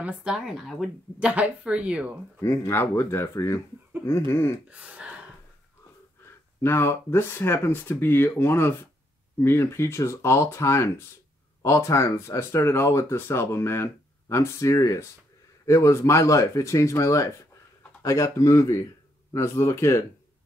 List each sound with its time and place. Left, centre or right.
0.0 s a woman's voice: centre
1.2 s a woman's voice: centre
2.4 s speech: left
4.3 s speech: left
4.6 s speech: centre
6.6 s speech: left